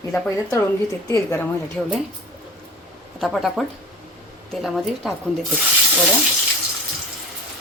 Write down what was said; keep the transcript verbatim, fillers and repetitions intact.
हिला पहिले तळून घेते. तेल गरम व्हायला ठेवलं आहे. आता पटापट तेलामध्ये टाकून देते वड्या.